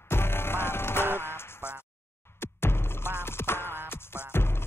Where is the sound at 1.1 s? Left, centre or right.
Left.